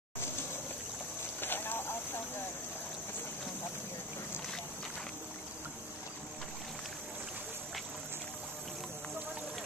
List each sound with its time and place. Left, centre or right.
1.4 s vehicle: left